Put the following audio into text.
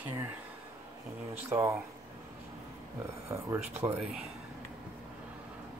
Here, and you install, where's play?